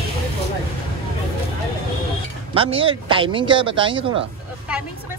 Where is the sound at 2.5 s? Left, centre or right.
Centre.